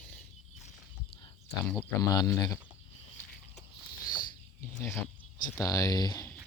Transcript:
ตามงบประมาณนะครับ นี่นะครับสไตล์